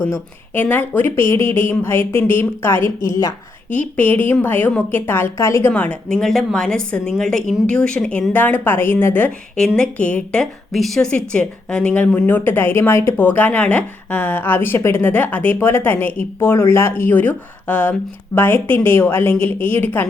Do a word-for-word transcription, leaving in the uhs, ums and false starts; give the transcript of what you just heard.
എന്നാൽ ഒരു പേടിയുടെയും ഭയത്തിൻ്റെയും കാര്യം ഇല്ല. ഈ പേടിയും ഭയവുമൊക്കെ താൽക്കാലികമാണ്. നിങ്ങളുടെ മനസ്സ്, നിങ്ങളുടെ ഇൻറ്റ്യൂഷൻ എന്താണ് പറയുന്നത് എന്ന് കേട്ട് വിശ്വസിച്ച് നിങ്ങൾ മുന്നോട്ട് ധൈര്യമായിട്ട് പോകാനാണ് ആവശ്യപ്പെടുന്നത്. അതേപോലെ തന്നെ ഇപ്പോഴുള്ള ഈ ഒരു ഭയത്തിൻ്റെയോ അല്ലെങ്കിൽ ഈ ഒരു കൺ.